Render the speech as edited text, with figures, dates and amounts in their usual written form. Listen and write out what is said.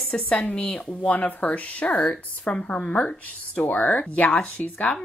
To send me one of her shirts from her merch store. Yeah, she's got